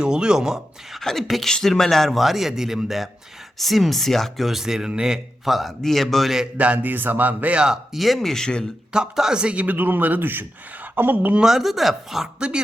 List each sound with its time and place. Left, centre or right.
0.0 s speech: centre
0.9 s a man's voice: centre
5.5 s a man's voice: centre
6.6 s speech: right
6.9 s a man's voice: right
7.5 s speech: centre
7.9 s speech: centre
8.9 s speech: centre
9.6 s a man's voice: right
11.4 s a man's voice: centre